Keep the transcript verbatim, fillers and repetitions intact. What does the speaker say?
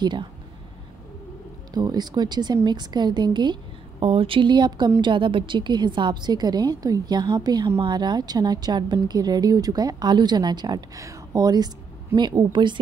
खीरा। तो इसको अच्छे से मिक्स कर देंगे और चिली आप कम ज़्यादा बच्चे के हिसाब से करें। तो यहाँ पे हमारा चना चाट बन के रेडी हो चुका है, आलू चना चाट। और इसमें ऊपर से।